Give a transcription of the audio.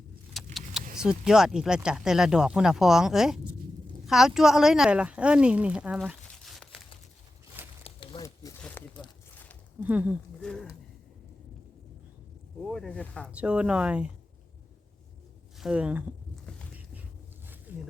สุดยอดอีกแล้วจ้ะแต่ละดอกคุณน่ะพองเอ้ย ขาวจั่วเลยนะละเออนี่นี่เอามา ไม่ติดครับติดว่ะ โอ้ยได้จะถาม โชว์หน่อย เออ